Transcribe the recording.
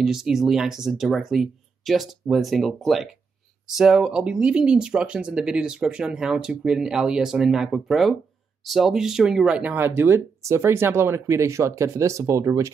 Just easily access it directly just with a single click. So I'll be leaving the instructions in the video description on how to create an alias on a MacBook Pro. So I'll be just showing you right now how to do it. So for example, I want to create a shortcut for this folder, which